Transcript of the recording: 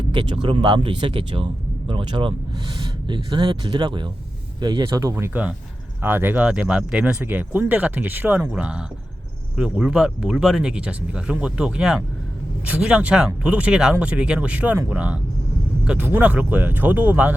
겠죠. 그런 마음도 있었겠죠. 그런 것처럼 그런 생각이 들더라고요. 그러니까 이제 저도 보니까 아, 내가 내 내면 속에 꼰대 같은 게 싫어하는구나. 그리고 올바른 얘기 있지 않습니까? 그런 것도 그냥 주구장창 도덕책에 나오는 것처럼 얘기하는 거 싫어하는구나. 그러니까 누구나 그럴 거예요. 저도